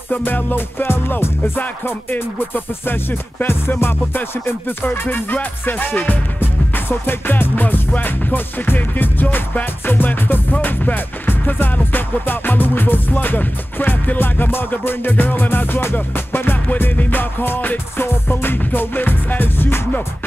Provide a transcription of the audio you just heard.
The mellow fellow as I come in with the possession, best in my profession in this urban rap session. So take that much rap, 'cause you can't get yours back, so let the pros back. 'Cause I don't step without my Louisville slugger. Crafted like a mugger, bring your girl and I drug her. But not with any narcotics or Palico lyrics, as you know.